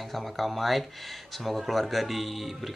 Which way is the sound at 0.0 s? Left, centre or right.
Centre.